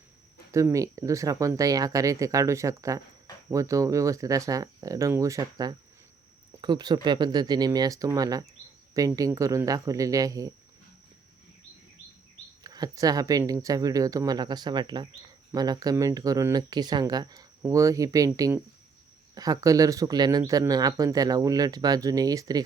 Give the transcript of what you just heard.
तुम्ही दुसरा कोणताही आकार येथे काढू शकता व तो व्यवस्थित असा रंगवू शकता. खूप सोप्या पद्धतीने मी आज तुम्हाला पेंटिंग करून दाखवलेली आहे. आजचा हा पेंटिंगचा व्हिडिओ तुम्हाला कसा वाटला मला कमेंट करून नक्की सांगा. व ही पेंटिंग हा कलर सुकल्यानंतर आपण त्याला उलट बाजूने इस्त्री.